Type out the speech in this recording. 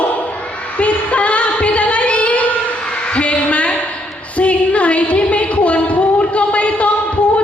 ปิดตาปิดอะไรอีก เห็นไหมสิ่งไหนที่ไม่ควรพูดก็ไม่ต้องพูด